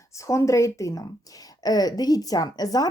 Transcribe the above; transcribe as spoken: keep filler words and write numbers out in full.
З хондроїтином. Е, Дивіться, зараз.